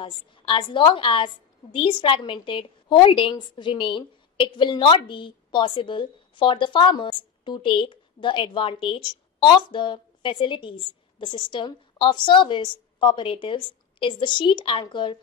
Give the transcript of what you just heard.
As long as these fragmented holdings remain, it will not be possible for the farmers to take the advantage of the facilities. The system of service cooperatives is the sheet anchor.